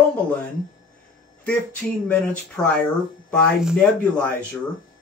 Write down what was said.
Cromolyn 15 minutes prior by nebulizer.